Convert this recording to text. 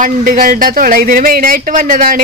വണ്ടുകളുടെ തൊള ഇതിന് മെയിനായിട്ട് വന്നതാണ്.